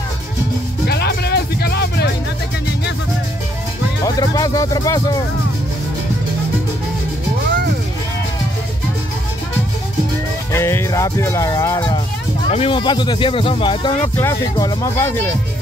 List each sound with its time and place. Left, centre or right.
0.8 s music: left
4.0 s speech: centre
10.5 s speech: centre
12.4 s speech: left